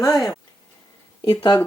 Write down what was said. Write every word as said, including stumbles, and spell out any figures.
Итак,